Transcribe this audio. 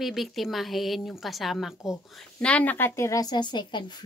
Bibiktimahin yung kasama ko na nakatira sa second floor.